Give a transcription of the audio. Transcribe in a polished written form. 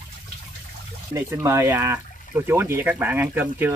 Này xin mời cô chú anh chị và các bạn ăn cơm trưa.